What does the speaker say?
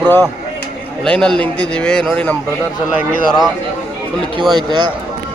Bro, ಲೈನಲ್ಲಿ ನಿಂತಿದ್ದೀವಿ ನೋಡಿ. ನಮ್ಮ ಬ್ರದರ್ಸ್ ಎಲ್ಲ ಹೆಂಗಿದಾರೋ, ಫುಲ್ ಕ್ಯೂ ಐತೆ.